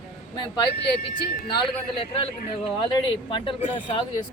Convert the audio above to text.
మేము పైపులు వేపించి 400 ఎకరాలకు ఆల్రెడీ పంటలు కూడా సాగు చేసుకుంటున్నాం.